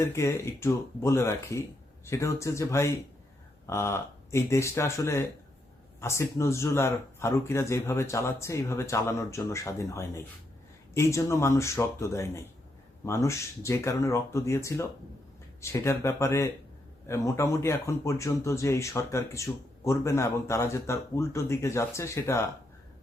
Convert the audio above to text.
একটু বলে রাখি, সেটা হচ্ছে যে ভাই, এই দেশটা আসলে আসিফ নজরুল আর ফারুকিরা যেভাবে চালাচ্ছে এইভাবে চালানোর জন্য স্বাধীন হয় নাই। এই জন্য মানুষ রক্ত দেয় নাই। মানুষ যে কারণে রক্ত দিয়েছিল সেটার ব্যাপারে মোটামুটি এখন পর্যন্ত যে এই সরকার কিছু করবে না এবং তারা যে তার উল্টো দিকে যাচ্ছে সেটা।